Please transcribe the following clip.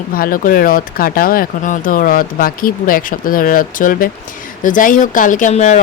ভালো করে রথ কাটাও, এখনও তো রথ বাকি, পুরো এক সপ্তাহ ধরে রথ চলবে। তো যাই হোক, কালকে আমরা